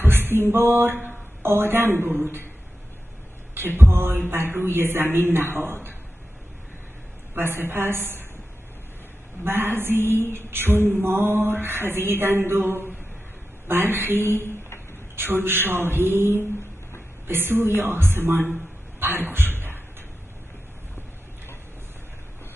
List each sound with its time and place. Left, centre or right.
0.0 s a sound: right
1.4 s mantra: right
3.5 s mantra: right
7.3 s mantra: right
9.4 s mantra: right
18.9 s a sound: right